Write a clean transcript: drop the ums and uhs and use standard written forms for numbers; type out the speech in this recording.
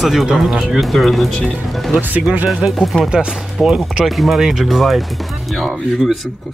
Sad U-turn, da. U-turn, znači. Zato sigurno želiš da kupimo Tesla. Pogledaj kako čovjek ima range anxiety. Ja, izgubio sam.